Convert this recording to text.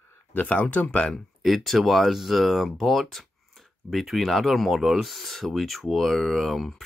The fountain pen, it was bought between other models which were